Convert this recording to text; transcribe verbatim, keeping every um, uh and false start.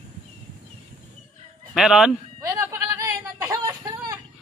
Meron? Kuya, napakalaki! Dalawa, dalawa!